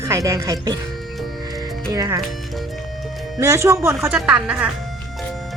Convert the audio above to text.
ไข่แดงไข่เป็ด นี่นะคะ เนื้อช่วงบนเขาจะตันนะคะ